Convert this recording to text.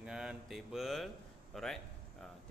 Dengan table, alright.